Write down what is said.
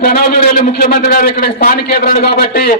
పెనమలూరు వెళ్ళి ముఖ్యమంత్రి గారు ఇక్కడ స్థానికేతరుడు కాబట్టి.